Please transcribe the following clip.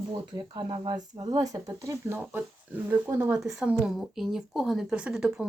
Роботу, яка на вас звалилася, потрібно виконувати самому і ні в кого не просити допомоги.